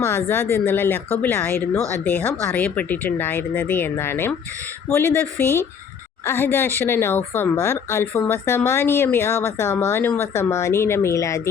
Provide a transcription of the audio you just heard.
ആസാദ് എന്നുള്ള ലഖബിലായിരുന്നു അദ്ദേഹം അറിയപ്പെട്ടിട്ടുണ്ടായിരുന്നത് എന്നാണ്. വുലിദ ഫി 11 നവംബർ 1888 മീലാദി.